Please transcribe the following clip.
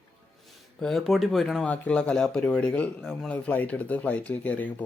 അപ്പോൾ എയർപോർട്ടിൽ പോയിട്ടാണ് ബാക്കിയുള്ള കലാപരിപാടികൾ. നമ്മൾ ഫ്ലൈറ്റ് എടുത്ത് ഫ്ലൈറ്റിൽ കയറി.